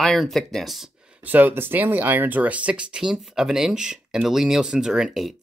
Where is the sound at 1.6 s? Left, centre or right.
Right.